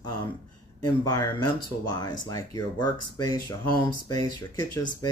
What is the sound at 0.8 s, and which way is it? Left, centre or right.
Speech, centre.